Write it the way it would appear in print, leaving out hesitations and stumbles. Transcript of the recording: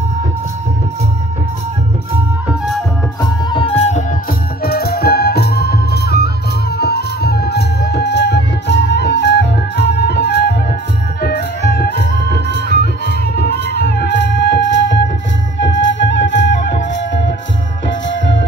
(no speech)